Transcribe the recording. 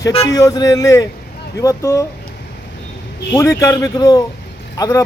ಶಕ್ತಿ ಯೋಜನೆಯಲ್ಲಿ ಇವತ್ತು ಕೂಲಿ ಕಾರ್ಮಿಕರು ಅದರ.